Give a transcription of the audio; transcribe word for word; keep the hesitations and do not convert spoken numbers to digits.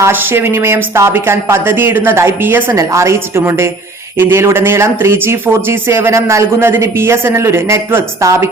ആശയവിനിമയം സ്ഥാപിക്കാൻ പദ്ധതിയിടുന്നതായി B S N L അറിയിച്ചിട്ടുമുണ്ട്. ഇന്ത്യയിലുടനീളം three G, four G സേവനം നൽകുന്നതിന് B S N L ഒരു നെറ്റ്വർക്ക് സ്ഥാപിക്കും.